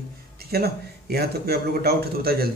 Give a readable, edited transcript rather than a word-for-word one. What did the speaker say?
ठीक है ना। यहाँ तक कोई आप लोगों को डाउट है तो बताइए जल्दी।